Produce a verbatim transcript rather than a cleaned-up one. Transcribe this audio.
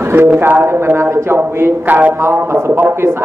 ជួនកាលចឹងណាទៅចង់វាកើតមកមកសបុកគេស្